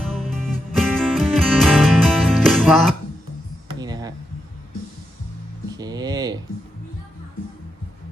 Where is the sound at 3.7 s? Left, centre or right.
Centre.